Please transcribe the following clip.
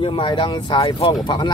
Nhưng mày đang xài form của Phạm Văn.